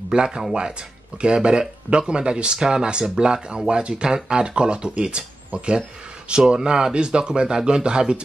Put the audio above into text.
Black and white. Okay, but a document that you scan as a black and white, you can't add color to it. Okay, so now this document, I'm going to have it.